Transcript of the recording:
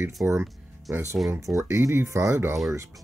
For them, and I sold them for $85.